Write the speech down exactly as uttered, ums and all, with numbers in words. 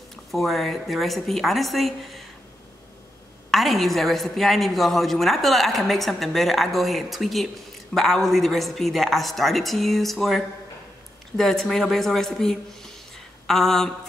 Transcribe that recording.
For the recipe. Honestly, I didn't use that recipe. I ain't even gonna hold you. When I feel like I can make something better, I go ahead and tweak it. But I will leave the recipe that I started to use for the tomato basil recipe. Um,